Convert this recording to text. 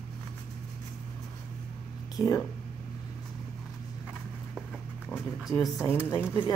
Cute. We're going to do the same thing for the